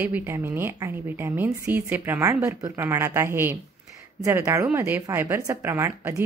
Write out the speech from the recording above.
Vitamin A आणि vitamin सीचे प्रमाण भरपूर प्रमाणात आहे. जर्दाळूमध्ये फायबरचं प्रमाण अधिक.